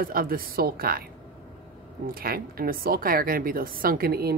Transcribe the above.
Of the sulci. Okay, and the sulci are going to be those sunken in